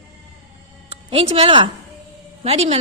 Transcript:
ஏஞ்சி மேல வா, வாடி மேல.